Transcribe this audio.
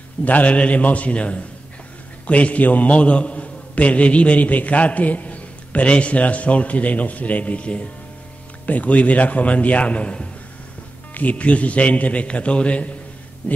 Dare l'elemosina. Questo è un modo per redimere i peccati, per essere assolti dai nostri debiti. Per cui vi raccomandiamo, chi più si sente peccatore,